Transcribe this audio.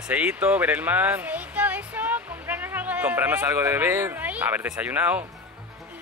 Paseíto, ver el mar. Paseíto, eso, comprarnos algo de beber, haber desayunado.